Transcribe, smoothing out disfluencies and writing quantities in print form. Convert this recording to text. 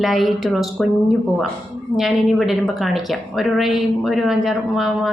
Light rose കുഞ്ഞു പൂവാണ്. ഞാനിനി വിടരുമ്പോൾ കാണിക്കാം. ഒരു 5-6.